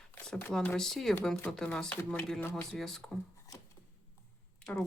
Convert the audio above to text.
Це план Росії — вимкнути нас від мобільного зв'язку.